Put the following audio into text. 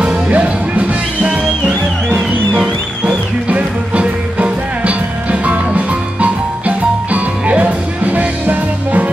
Yes, you make a lot of money, baby, but you never save a dime. Yes, you make a lot of money.